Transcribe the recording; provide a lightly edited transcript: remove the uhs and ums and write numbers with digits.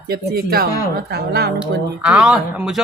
749 เนาะ ถ้าเอาลาวนำเพิ่นอีก เอาท่านผู้ชม